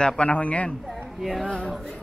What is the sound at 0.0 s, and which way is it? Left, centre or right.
Speech, left.